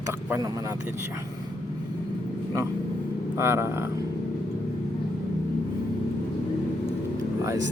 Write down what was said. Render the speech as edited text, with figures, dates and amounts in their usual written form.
Takpan naman natin siya, no, para ayos.